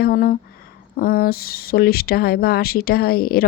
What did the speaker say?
এখনও 40 টাকায় বা 80 টাকায়।